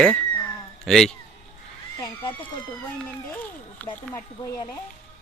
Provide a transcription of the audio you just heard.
ఏయ్. టెంకాయ కొట్టుకుపోయిందండి, ఇప్పుడైతే మట్టి పోయాలి.